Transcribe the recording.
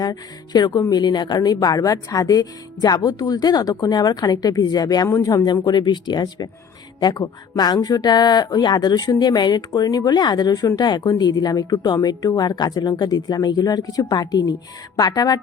আর সেরকম মেলি না, কারণ এই বারবার ছাদে যাব তুলতে ততক্ষণে আবার খানিকটা ভিজে যাবে, এমন ঝমঝম করে বৃষ্টি আসবে। দেখো মাংসটা ওই আদা রসুন দিয়ে ম্যারিনেট করে নি বলে আদা রসুনটা এখন দিয়ে দিলাম, একটু টমেটো আর কাঁচা লঙ্কা দিয়ে দিলাম। এইগুলো আর কিছু বাটিনি, বাটা।